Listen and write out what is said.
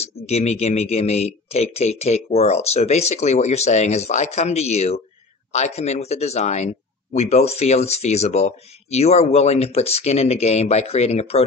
Gimme, gimme, gimme, take, take, take world. So basically what you're saying is if I come to you, I come in with a design, we both feel it's feasible, you are willing to put skin in the game by creating a